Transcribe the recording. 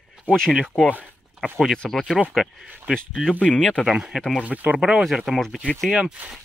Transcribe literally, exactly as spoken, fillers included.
Очень легко обходится блокировка. То есть любым методом, это может быть Tor-браузер, это может быть V P N.